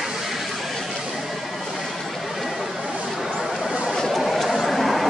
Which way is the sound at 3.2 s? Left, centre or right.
Centre.